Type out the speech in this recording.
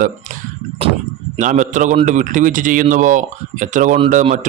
നാം എത്ര കൊണ്ട് വിട്ടുവീഴ്ച ചെയ്യുന്നുവോ, എത്ര കൊണ്ട് മറ്റു.